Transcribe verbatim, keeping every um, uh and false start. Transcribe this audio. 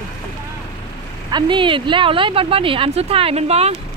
อันนี้แล้วเลยบ่บ่นี่อันสุดท้ายมันบ่